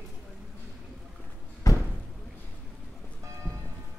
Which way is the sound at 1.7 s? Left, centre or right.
Left.